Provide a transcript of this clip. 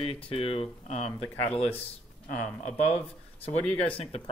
To the catalysts above. So what do you guys think the